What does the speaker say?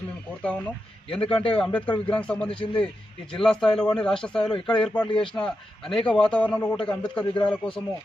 మేము కోరుతా ఉన్నాం. ఎందుకంటే అంబేద్కర్ విగ్రహానికి సంబంధించింది ఈ జిల్లా స్థాయిలో కానీ రాష్ట్ర స్థాయిలో ఇక్కడ ఏర్పాట్లు చేసిన అనేక వాతావరణంలో కూడా అంబేద్కర్ విగ్రహాల కోసము.